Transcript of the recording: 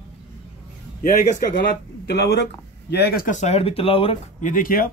ये आएगा इसका गला तिला वर्क, ये आएगा इसका साइड भी तिला वर्क, ये देखिए आप।